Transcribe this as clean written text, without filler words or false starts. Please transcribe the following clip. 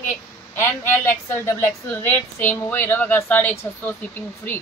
M, L, XL, XXL, rate same वही रहेगा, 650, shipping free.